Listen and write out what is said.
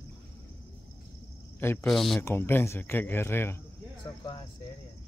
Ey, pero me convence que es guerrera. Son cosas serias.